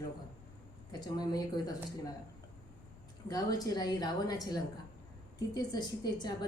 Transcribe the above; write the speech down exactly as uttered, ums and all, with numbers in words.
लोक. त्याच्यामुळे मग एक कविता सुचली मला. गावाची राई रावणाची लंका, तिथेच सीतेच्या.